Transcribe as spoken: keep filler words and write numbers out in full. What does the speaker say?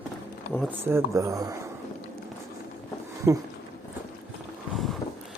Оце да. Хм.